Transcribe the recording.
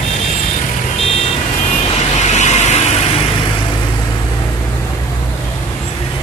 (no speech)